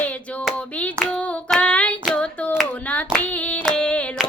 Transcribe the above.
જો બીજું કાંઈ જોતું નથી રે.